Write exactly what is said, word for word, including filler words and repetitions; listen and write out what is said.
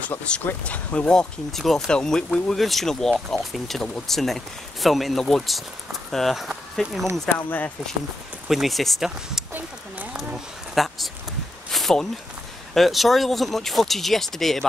Got the script. We're walking to go film. We, we, we're just going to walk off into the woods and then film it in the woods. Uh, I think my mum's down there fishing with my sister. I think I can hear her. So that's fun. Uh, sorry there wasn't much footage yesterday about.